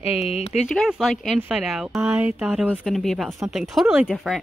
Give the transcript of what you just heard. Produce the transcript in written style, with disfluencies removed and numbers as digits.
Did you guys like Inside Out? I thought it was going to be about something totally different.